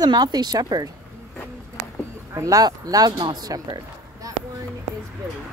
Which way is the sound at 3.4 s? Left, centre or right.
Right.